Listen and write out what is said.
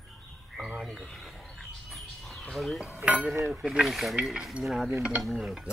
ആണി വെക്കുക. അപ്പോൾ അത് എങ്ങനെ വെക്കേണ്ടതെന്ന് വെച്ചാൽ ഇങ്ങനെ ആദ്യം തുറന്നിങ്ങനെ വെക്കുക.